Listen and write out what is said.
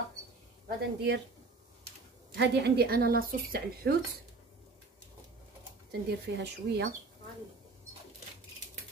غادا ندير هذه عندي أنا la sauce تاع الحوت، تندير فيها شوية.